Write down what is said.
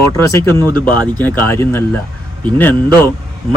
ഓട്ടോറിക്ഷയ്ക്കൊന്നും ഇത് ബാധിക്കുന്ന കാര്യമൊന്നുമല്ല. പിന്നെ എന്തോ.